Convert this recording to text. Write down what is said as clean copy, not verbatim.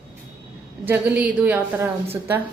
ಜಗಲಿ ಇದು ಯಾವ ಥರ ಅನಿಸುತ್ತಾ?